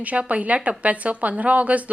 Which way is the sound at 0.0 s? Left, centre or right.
Right.